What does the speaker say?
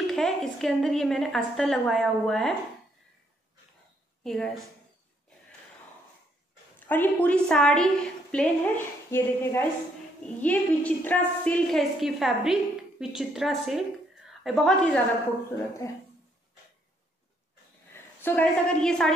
है, इसके अंदर ये मैंने अस्तर लगवाया हुआ है ये गाइस। और ये पूरी साड़ी प्लेन है। ये देखिए गाइस, ये विचित्रा सिल्क है, इसकी फैब्रिक विचित्रा सिल्क, बहुत ही ज़्यादा खूबसूरत है। सो गाइस, अगर ये साड़ी